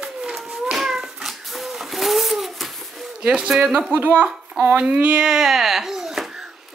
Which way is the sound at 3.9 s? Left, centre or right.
Right.